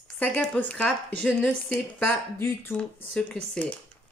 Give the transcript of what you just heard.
Sagapo Scrap, je ne sais pas du tout ce que c'est.